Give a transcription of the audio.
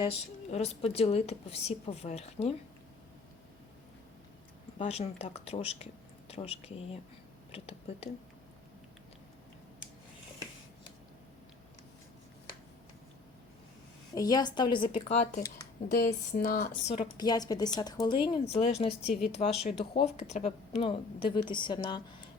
Теж розподілити по всій поверхні. Бажано так трошки, трошки її притопити. Я ставлю запікати десь на 45-50 хвилин, в залежності від вашої духовки, треба, дивитися на